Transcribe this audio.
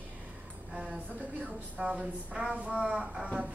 За таких обставин справа.